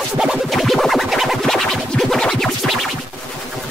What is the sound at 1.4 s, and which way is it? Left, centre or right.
Music, centre.